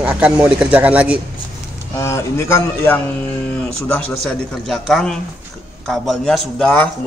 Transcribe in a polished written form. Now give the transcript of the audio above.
Akan mau dikerjakan lagi? Ini kan yang sudah selesai dikerjakan, kabelnya sudah.